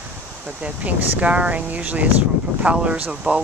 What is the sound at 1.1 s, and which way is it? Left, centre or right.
Speech, right.